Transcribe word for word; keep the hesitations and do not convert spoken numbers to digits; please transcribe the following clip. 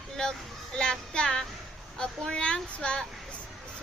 લાગતા અપૂર્ણાંક.